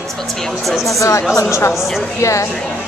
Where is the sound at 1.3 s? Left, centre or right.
Left.